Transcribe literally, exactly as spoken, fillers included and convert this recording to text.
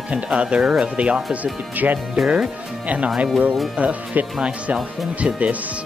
Other of the opposite gender, and I will uh, fit myself into this.